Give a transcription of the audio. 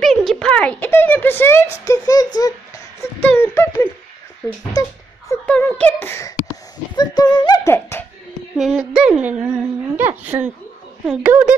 Pinkie Pie. Go.